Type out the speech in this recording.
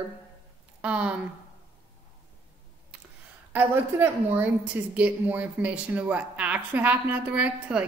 I looked it up more to get more information of what actually happened at the wreck to